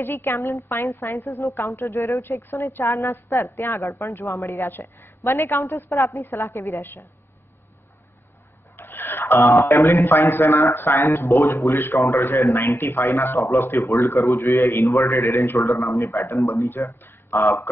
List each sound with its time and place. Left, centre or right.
0.0 s a woman's voice: left
4.6 s a man's voice: left
8.7 s a sound: left
9.5 s a man's voice: left
13.8 s a man's voice: left